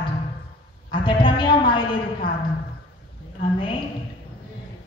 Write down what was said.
Até para me amar ele é educado. Amém?